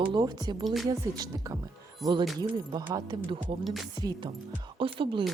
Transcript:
Половці були язичниками, володіли багатим духовним світом, особливо.